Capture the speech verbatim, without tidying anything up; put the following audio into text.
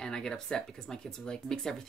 And I get upset because my kids are like, makes everything